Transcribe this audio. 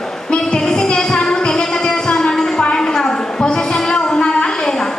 మీరు తెలిసి చేశాను, తెలియక చేశాను అనేది పాయింట్ కాదు. పొజిషన్లో ఉన్నారా లేదా?